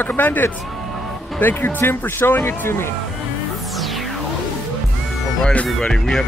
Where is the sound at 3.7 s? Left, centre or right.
Centre.